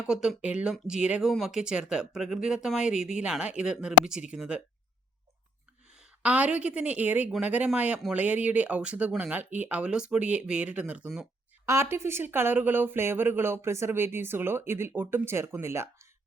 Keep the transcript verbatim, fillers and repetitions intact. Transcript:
കൊത്തും എള്ളും ജീരകവുമൊക്കെ ചേർത്ത് പ്രകൃതിദത്തമായ രീതിയിലാണ് ഇത് നിർമ്മിച്ചിരിക്കുന്നത്. ആരോഗ്യത്തിന് ഏറെ ഗുണകരമായ മുളയരിയുടെ ഔഷധ ഗുണങ്ങൾ ഈ അവലോസ് പൊടിയെ വേറിട്ട് നിർത്തുന്നു. ആർട്ടിഫിഷ്യൽ കളറുകളോ ഫ്ലേവറുകളോ പ്രിസർവേറ്റീവ്സുകളോ ഇതിൽ ഒട്ടും ചേർക്കുന്നില്ല.